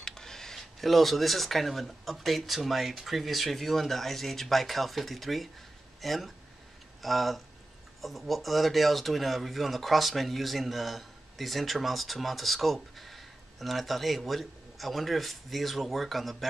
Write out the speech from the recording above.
Hello, so this is kind of an update to my previous review on the IZH Baikal 53M. The other day I was doing a review on the Crosman using these intermounts to mount a scope, and then I thought, hey, I wonder if these will work on the